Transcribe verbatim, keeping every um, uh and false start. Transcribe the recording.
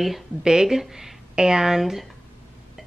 Big, and